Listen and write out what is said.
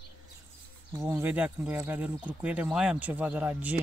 Vom vedea când voi avea de lucru cu ele. Mai am ceva de la G.